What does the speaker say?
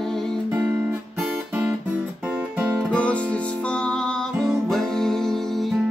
Ghost is far away.